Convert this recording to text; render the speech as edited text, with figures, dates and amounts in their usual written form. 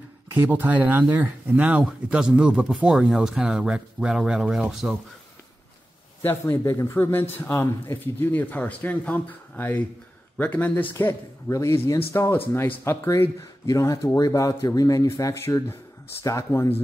Cable tied it on there, and now it doesn't move. But before, you know, it was kind of rattle, rattle, rattle. So definitely a big improvement. If you do need a power steering pump, I recommend this kit. Really easy install. It's a nice upgrade. You don't have to worry about the remanufactured stock ones.